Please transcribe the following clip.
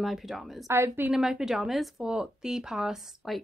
My pajamas. I've been in my pajamas for the past like